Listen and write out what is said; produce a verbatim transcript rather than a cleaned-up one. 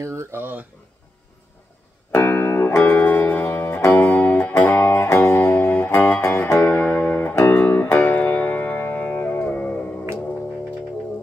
Uh,